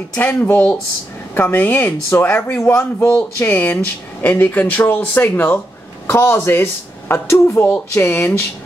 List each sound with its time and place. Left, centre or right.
0.1 s speech: left